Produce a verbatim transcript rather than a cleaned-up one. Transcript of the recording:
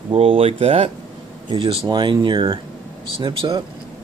Roll like that. You just line your snips up.